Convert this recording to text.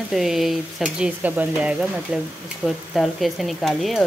तो ये सब्ज़ी इसका बन जाएगा। मतलब इसको तल के ऐसे निकालिए और।